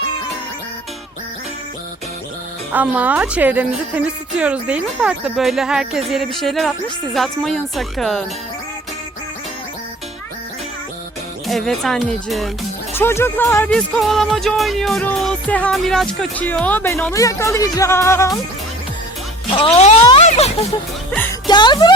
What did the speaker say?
Ama çevremizi temiz tutuyoruz değil mi parkta? Böyle herkes yere bir şeyler atmış, siz atmayın sakın. Evet anneciğim. Çocuklar, biz kovalamacı oynuyoruz. Seha Miraç kaçıyor. Ben onu yakalayacağım. Hop! Gel buraya.